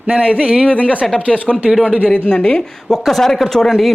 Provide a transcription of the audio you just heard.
నేనైతే ఈ విధంగా సెటప్ చేసుకొని తీయడం అంటూ జరుగుతుందండి. ఒక్కసారి ఇక్కడ చూడండి.